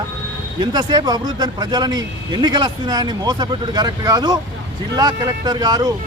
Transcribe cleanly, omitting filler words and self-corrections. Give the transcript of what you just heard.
ఎంతసేపు అభివృద్ధి అని ప్రజలని ఎన్నికలు వస్తున్నాయని మోసపెట్టుడు కరెక్ట్ కాదు. జిల్లా కలెక్టర్ గారు.